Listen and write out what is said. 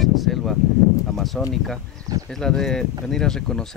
Selva amazónica es la de venir a reconocer.